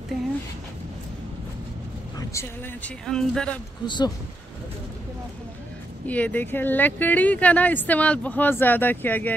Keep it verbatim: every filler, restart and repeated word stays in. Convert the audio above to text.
हैं। चलें जी अंदर अब घुसो। ये देखें लकड़ी का ना इस्तेमाल बहुत ज़्यादा किया गया।